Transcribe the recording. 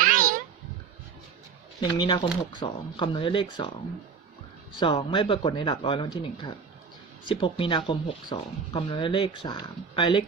1 มีนาคม 62คำนวณได้เลข2 2ไม่ปรากฏในหลักร้อยรางวัลที่1ครับ 16 มีนาคม 62คำนวณได้เลข3ไอเลข